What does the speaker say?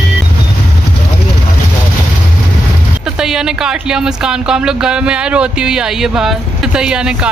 ततैया ने काट लिया मुस्कान को। हम लोग घर में आए, रोती हुई आई है बाहर। ततैया ने काट।